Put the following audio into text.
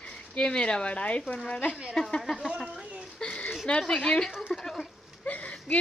Camera વાળા, iPhone વાળા નથી ગિફ્ટ.